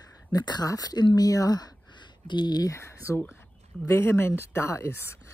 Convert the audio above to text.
Eine Kraft in mir, die so vehement da ist.